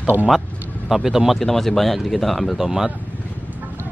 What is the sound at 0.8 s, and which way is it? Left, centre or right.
Speech, centre.